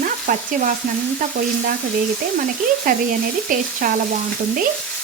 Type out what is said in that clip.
పచ్చి వాసన అంతా పోయిందాక వేగితే మనకి కర్రీ అనేది టేస్ట్ చాలా బాగుంటుంది.